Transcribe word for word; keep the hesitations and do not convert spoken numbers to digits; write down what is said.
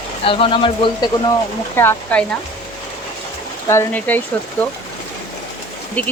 এখন আমার বলতে কোনো মুখে আটকায় না, কারণ এটাই সত্য।